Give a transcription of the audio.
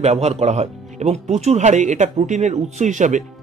ব্যবহার করা হয় এবং প্রচুর হারে এটা প্রোটিনের উৎস হিসাবে।